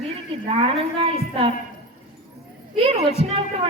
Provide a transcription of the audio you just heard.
వీరికి దానంగా ఇస్తారు. వీరు వచ్చినటువంటి.